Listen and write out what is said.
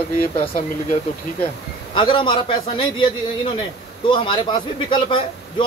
ये पैसा मिल गया तो ठीक है, अगर हमारा पैसा नहीं दिया इन्होंने तो हमारे पास भी विकल्प है जो।